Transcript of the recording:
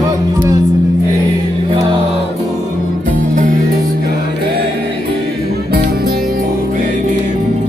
Eğil yağmur, rüzgar eğil, bu benim.